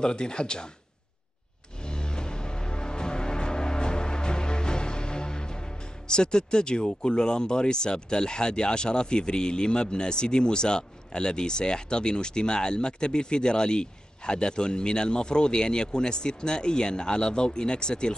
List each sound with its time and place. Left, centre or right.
0.0 s speech: left
1.8 s music: left